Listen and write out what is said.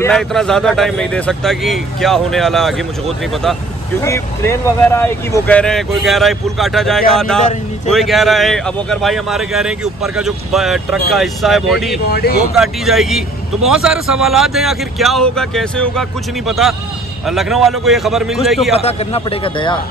मैं इतना ज़्यादा टाइम नहीं दे सकता कि क्या होने वाला आगे, मुझे खुद नहीं पता, क्योंकि ट्रेन वगैरह आएगी वो कह रहे हैं, कोई कह रहा है पुल काटा जाएगा आधा, कोई कह रहा है, अब अगर भाई हमारे कह रहे हैं कि ऊपर का जो ट्रक का हिस्सा है बॉडी वो काटी जाएगी। तो बहुत सारे सवालात हैं, आखिर क्या होगा कैसे होगा कुछ नहीं पता। लखनऊ वालों को ये खबर मिल जाएगी, तो पता करना पड़ेगा दया।